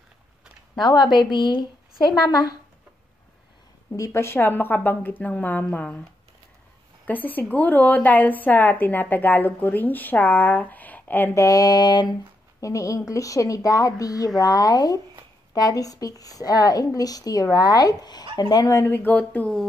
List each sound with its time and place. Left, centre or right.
0.7 s a woman's voice: left
3.9 s a woman's voice: left; by 6.0 s centre
7.1 s a woman's voice: left
11.3 s speech: left
18.7 s speech: left
19.0 s a woman's voice: left